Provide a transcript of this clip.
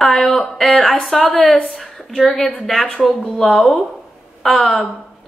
Aisle, and I saw this Jergens Natural Glow.